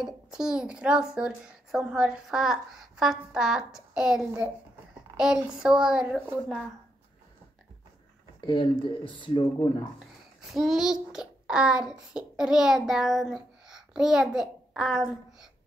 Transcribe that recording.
Tygtrasor som har fattat eldslågorna. Eldslågorna. Slik är redan.